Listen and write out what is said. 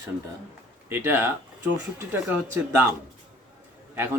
এটা 64 টাকা হচ্ছে দাম। এখন।